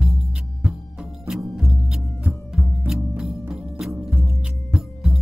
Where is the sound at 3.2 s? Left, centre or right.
Centre.